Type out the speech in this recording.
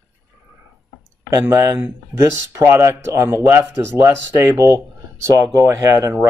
And then this product on the left is less stable, so I'll go ahead and